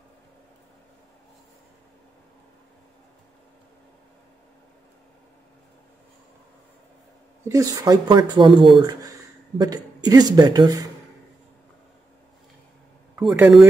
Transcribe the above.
It is 5.1 volt, but it is better to attenuate.